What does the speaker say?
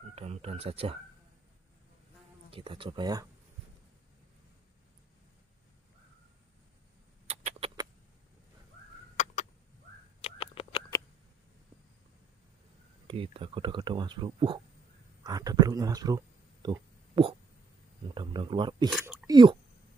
Mudah-mudahan saja. Kita coba ya. Kita godok-godok Mas Bro. Ada beluknya Mas Bro. Tuh. Mudah-mudahan keluar. Ih, iyo.